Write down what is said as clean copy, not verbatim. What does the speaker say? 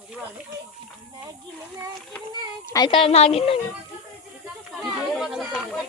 আচ্ছা, নাগিন নাগিন।